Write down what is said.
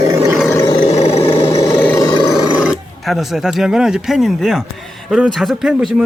다 넣었어요. 다 중요한 거는 이제 팬인데요. 여러분 자석 팬 보시면.